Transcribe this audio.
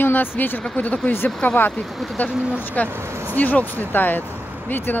У нас вечер какой-то такой зябковатый, какой-то даже немножечко снежок слетает. Видите, на